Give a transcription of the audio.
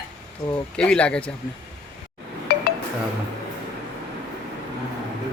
તો કેવી લાગે છે આપને? સારું.